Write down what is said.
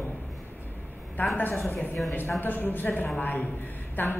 Tantas asociaciones, tantos grups de treball, tan.